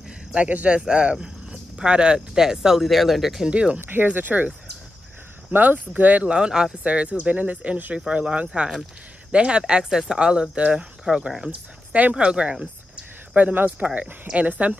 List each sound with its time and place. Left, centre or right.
0.7 s speech: centre
3.4 s speech: right
3.8 s speech: right
5.5 s speech: right
6.2 s speech: centre
6.8 s speech: right
13.3 s speech: right